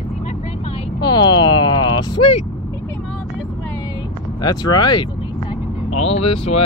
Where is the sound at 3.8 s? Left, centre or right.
Centre.